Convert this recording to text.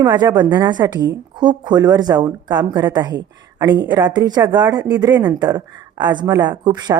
माझ्या बंधनासाठी खूप खोलवर जाऊन काम करत आहे आणि रात्रीच्या गाढ निद्रेनंतर आज मला खूप शांत.